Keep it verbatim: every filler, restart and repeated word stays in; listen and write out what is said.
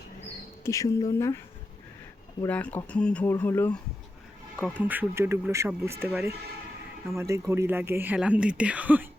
কি সুন্দর না? ওরা কখন ভোর হলো, কখন সূর্য ডুবলো সব বুঝতে পারে। আমাদের ঘড়ি লাগে, অ্যালার্ম দিতে হয়।